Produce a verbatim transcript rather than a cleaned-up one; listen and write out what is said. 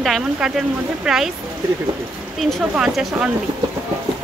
Diamond কাটের মধ্যে price three fifty, তিনশো পঞ্চাশ অনলি।